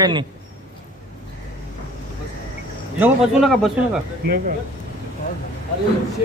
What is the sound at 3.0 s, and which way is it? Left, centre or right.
Speech, centre.